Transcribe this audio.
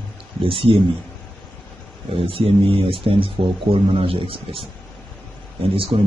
The CME. CME stands for Call Manager Express, and it's going to